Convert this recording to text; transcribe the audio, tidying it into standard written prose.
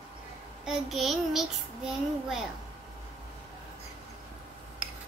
Again, mix them well.